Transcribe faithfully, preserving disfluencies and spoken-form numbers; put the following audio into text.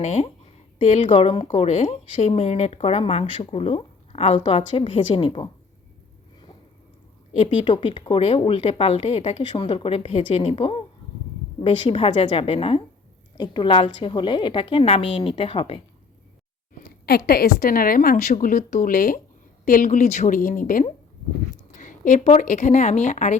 তেল গরম করে সেই মেরিনেট করা মাংসগুলো আলতো আঁচে ভেজে নিব। এপিট ওপিট করে উল্টে পাল্টে এটাকে সুন্দর করে ভেজে নিব। বেশি ভাজা যাবে না, একটু লালচে হলে এটাকে নামিয়ে নিতে হবে। একটা স্ট্রেনারে মাংসগুলো তুলে তেলগুলি ঝরিয়ে নেবেন। এরপর এখানে আমি আরেক